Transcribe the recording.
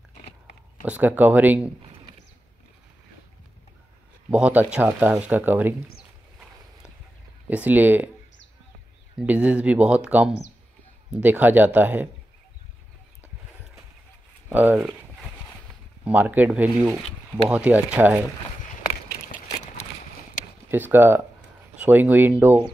उसका कवरिंग बहुत अच्छा आता है, उसका कवरिंग, इसलिए डिजीज़ भी बहुत कम देखा जाता है और मार्केट वैल्यू बहुत ही अच्छा है। इसका सोइंग विंडो।